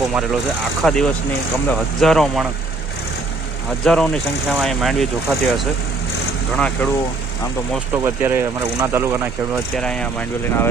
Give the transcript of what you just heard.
મારેલો છે. આખા દિવસની ગમે હજારો માણસ, હજારોની સંખ્યામાં અહીં માંડવી જોખાતી હશે. ઘણા ખેડૂતો, આમ તો મોસ્ટ ઓફ અત્યારે અમારા ઉના તાલુકાના ખેડૂતો અત્યારે અહીંયા માંડવી લઈને આવે.